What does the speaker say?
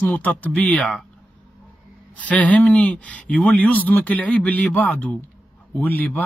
اسمه تطبيع، فاهمني؟ يولي يصدمك العيب اللي بعده واللي بعده.